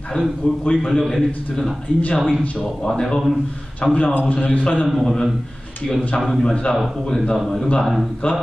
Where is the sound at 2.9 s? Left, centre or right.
Centre.